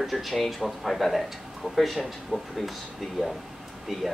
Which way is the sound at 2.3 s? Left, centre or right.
Right.